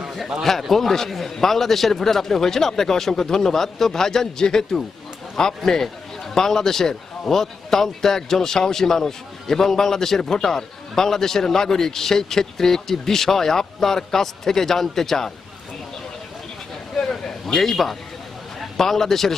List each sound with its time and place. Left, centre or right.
0.7 s a man's voice: centre
17.0 s a sound: centre
17.4 s a man's voice: centre